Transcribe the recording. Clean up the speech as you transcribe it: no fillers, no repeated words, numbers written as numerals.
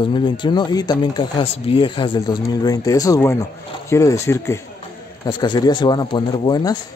2021 y también cajas viejas del 2020. Eso es bueno, quiere decir que las cacerías se van a poner buenas.